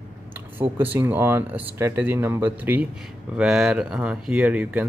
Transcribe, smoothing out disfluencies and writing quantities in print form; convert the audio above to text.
Focusing on strategy number 3, where here you can